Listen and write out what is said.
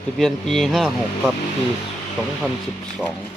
ทะเบียนปี 56 ครับ ปี 2012